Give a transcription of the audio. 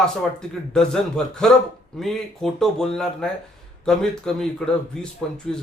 असं वाटतं की डझनभर, खरं मी खोटं बोलणार नाही, कमीत कमी इकडं 20-25.